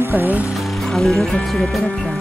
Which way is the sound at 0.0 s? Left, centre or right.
Right.